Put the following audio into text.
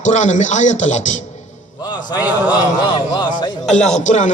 قرآن ۾ آيت لاٿي. الله قرآن.